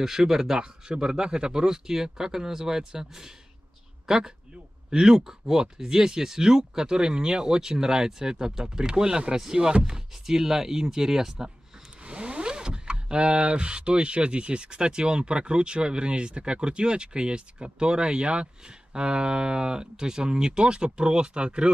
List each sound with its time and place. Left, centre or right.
0.0 s speech: centre
12.1 s speech: right